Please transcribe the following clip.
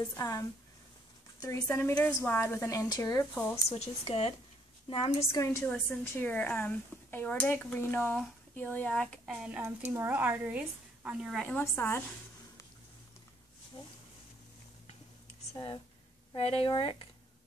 Is 3 centimeters wide with an anterior pulse, which is good. Now I'm just going to listen to your aortic, renal, iliac, and femoral arteries on your right and left side. Okay. So, right aortic,